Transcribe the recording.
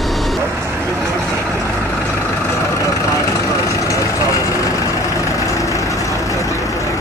Yeah, I gotta find it first. That's probably.